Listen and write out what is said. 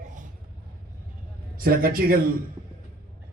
சில கட்சிகள்.